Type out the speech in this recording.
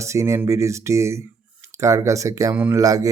চিনেন ব্রিজটি কার কাছে কেমন লাগে।